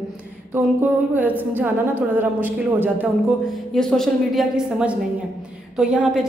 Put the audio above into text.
तो उनको समझाना ना थोड़ा ज़रा मुश्किल हो जाता है, उनको ये सोशल मीडिया की समझ नहीं है। तो यहाँ पे।